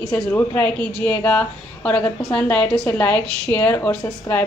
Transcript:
इसे ज़रूर ट्राई कीजिएगा और अगर पसंद आए तो इसे लाइक, शेयर और सब्सक्राइब।